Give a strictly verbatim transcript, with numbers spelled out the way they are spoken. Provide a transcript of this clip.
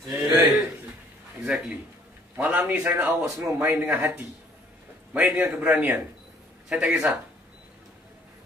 Hey. Exactly. Malam ni saya nak awak semua main dengan hati. Main dengan keberanian. Saya tak kisah.